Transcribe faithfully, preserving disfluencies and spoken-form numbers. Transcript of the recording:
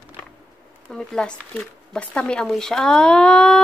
Amoy plastic. Basta may amoy siya. Ah!